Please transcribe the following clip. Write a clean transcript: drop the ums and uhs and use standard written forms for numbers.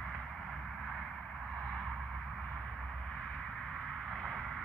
(no speech)